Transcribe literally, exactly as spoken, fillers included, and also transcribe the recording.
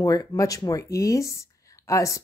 More, much more ease, uh,